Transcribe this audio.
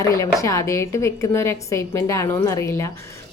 പക്ഷെ ആദ്യമായിട്ട് വെക്കുന്ന ഒരു എക്സൈറ്റ്മെന്റ് ആണോ എന്നറിയില്ല.